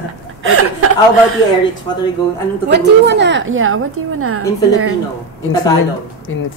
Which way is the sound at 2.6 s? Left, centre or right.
Right.